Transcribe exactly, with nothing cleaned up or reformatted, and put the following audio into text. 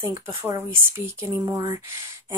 think before we speak anymore.